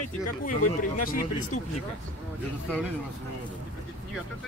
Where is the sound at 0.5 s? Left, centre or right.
Left.